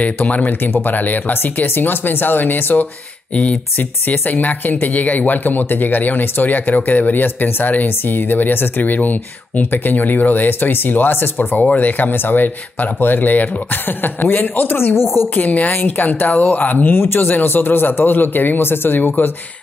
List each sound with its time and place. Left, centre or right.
0.0 s speech: left
4.1 s speech: left
15.3 s speech: left
16.9 s speech: left